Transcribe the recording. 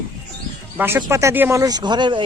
বাসক পাতা দিয়ে মানুষ ঘরে।